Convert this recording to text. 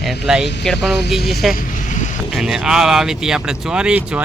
એટલે ઈકેડ પણ ઉગી ગઈ છે. અને આ આવી હતી આપણે ચોરી.